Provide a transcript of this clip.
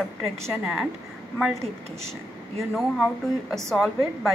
Subtraction and multiplication. You know how to solve it by